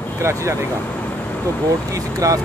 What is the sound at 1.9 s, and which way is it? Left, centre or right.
Speech, right.